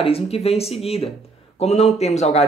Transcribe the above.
Algarismo que vem em seguida. Como não temos algarismo